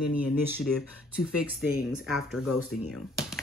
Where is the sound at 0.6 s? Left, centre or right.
Centre.